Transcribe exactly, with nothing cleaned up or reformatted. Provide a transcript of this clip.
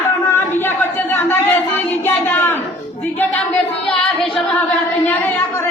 না বিয়া করছে যে আমরা গেছি জিজ্ঞাইতাম জিজ্ঞাইতাম গেছি আর সেই সময় হবে হাতে ইয়া করে।